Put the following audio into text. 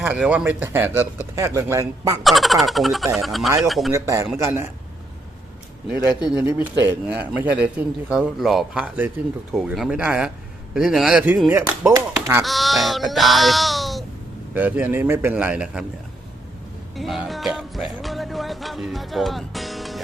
กเลยว่าไม่แตกก็กระแทกแรงๆปักปักปักคงจะแตกอะไม้ก็คงจะแตกเหมือนกันนะ นี่เรซินชนิดพิเศษนะไม่ใช่เรซินที่เขาหล่อพระเรซินถูกๆอย่างนั้นไม่ได้ฮะเรซินอย่างนั้นจะทิ้งอย่างเงี้ยโบ๊ะหักแตกกระจาย แต่ที่อันนี้ไม่เป็นไรนะครับ เนี่ย มาแกะแบบ ที่ก้น